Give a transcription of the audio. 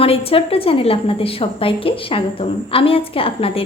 আমার এই ছোট্ট চ্যানেল আপনাদের সবাইকে স্বাগতম। আমি আজকে আপনাদের